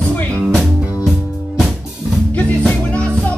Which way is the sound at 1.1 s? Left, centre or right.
Centre.